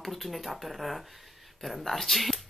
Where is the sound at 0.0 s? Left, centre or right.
Centre.